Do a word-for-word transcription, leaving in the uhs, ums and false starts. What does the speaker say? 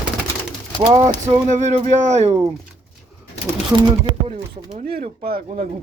Patrz, co one wyrabiają. Bo tu są no dwie pory osobno. Nie rób, pa, jak ona.